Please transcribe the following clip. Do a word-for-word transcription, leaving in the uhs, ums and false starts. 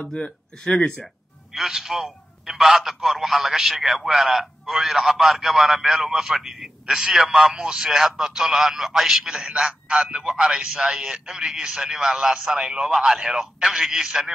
Sheegaysaa. Yuusufow, inbaa hadda ka hor waxaa laga sheegay abwaana wuxuu yidhi: "Cabaar gabana meel uma fadhidin, dasiya maamuuse, hadba tol aanu caysh milixna aad nagu caraysaaye, cimrigiisa nimaan laasanayn looma cal helo, cimrigiisa."